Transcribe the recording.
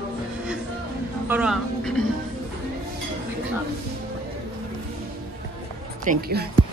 Hold on. Thank you.